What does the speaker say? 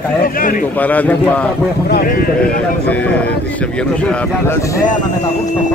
Το παράδειγμα της Ευγενούς Άμυλας.